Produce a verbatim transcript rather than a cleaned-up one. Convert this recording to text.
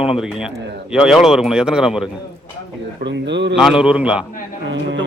கொண்டு வந்திருக்கீங்க. எ- எவ்வளோ வருங்க? எத்தனை கிராம் வருங்க? எப்படி இருந்தாலும் ஒரு நானூறு வருங்களா?